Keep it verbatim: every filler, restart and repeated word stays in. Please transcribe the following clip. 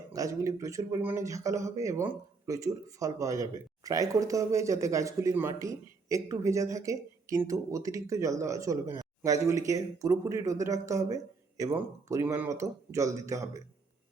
গাছগুলি প্রচুর পরিমাণে ঝাঁকালো হবে এবং প্রচুর ফল পাওয়া যাবে। ট্রাই করতে হবে যাতে গাছগুলির মাটি একটু ভেজা থাকে, কিন্তু অতিরিক্ত জল দেওয়া চলবে না। গাছগুলিকে পুরোপুরি রোদে রাখতে হবে এবং পরিমাণ মতো জল দিতে হবে।